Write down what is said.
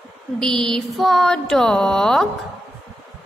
D for dog.